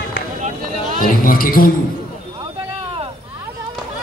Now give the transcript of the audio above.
Bowling মার্কে গোলু।